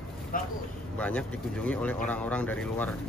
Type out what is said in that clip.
Banyak dikunjungi oleh orang-orang dari luar.